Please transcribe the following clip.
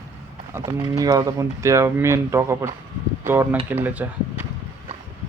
आता मग निघालो आपण त्या मेन टोकापर तोरणा किल्ल्याच्या.